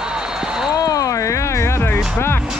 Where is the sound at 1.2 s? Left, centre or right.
Left.